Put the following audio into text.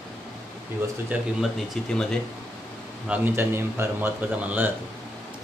की वस्तूच्या किंमत निश्चितीमध्ये मागणीचा नियम फार महत्त्वाचा मानला जातो.